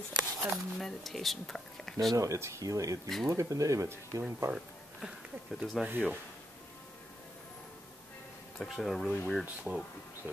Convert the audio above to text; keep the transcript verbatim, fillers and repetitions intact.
A meditation park, actually. No, no, it's healing. It, you look at the name, it's Healing Park. Okay. It does not heal. It's actually on a really weird slope, so.